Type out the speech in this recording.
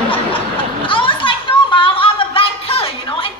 I was like, "No, Mom, I'm a banker." And